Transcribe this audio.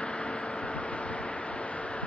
(no speech)